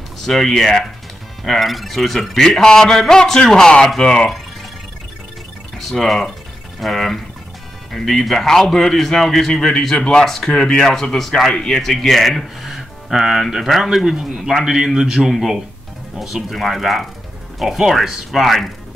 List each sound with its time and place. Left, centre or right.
0.2 s a man's voice: centre
5.8 s a man's voice: centre
9.9 s speech: left
10.2 s a man's voice: centre
12.6 s speech: centre
16.4 s speech: centre